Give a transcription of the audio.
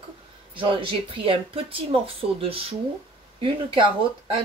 J'ai pris un petit morceau de chou, une carotte, un